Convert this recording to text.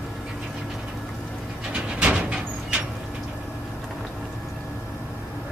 (no speech)